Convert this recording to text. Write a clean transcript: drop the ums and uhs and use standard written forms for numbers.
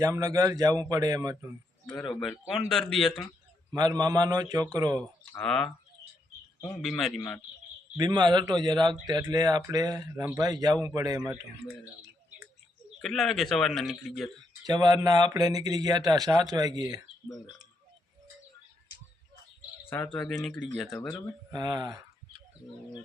જામનગર જવું પડે એમ હતું. બરોબર. કોણ દર્દી હતું? મારા મામાનો છોકરો. હા, હું બીમારીમાં હતું? બીમાર હતો જરાક, એટલે આપણે રામભાઈ જવું પડે એમ હતું. બરાબર. કેટલા વાગે સવારના નીકળી ગયા હતા? સવારના આપણે નીકળી ગયા હતા 7 વાગ્યે. બરાબર, 7 વાગે નીકળી ગયા હતા, બરાબર. હા. તો.